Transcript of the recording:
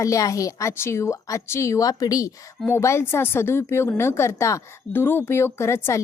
आहे. आजची युवा पिढी मोबाईलचा सदुपयोग न करता दुरुपयोग करत चालली.